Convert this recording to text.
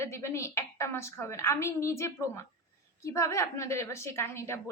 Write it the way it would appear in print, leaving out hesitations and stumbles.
দিবেন, এই একটা মাস খাবেন। আমি নিজে প্রমাণ। কিভাবে আপনাদের এবার সেই কাহিনীটা।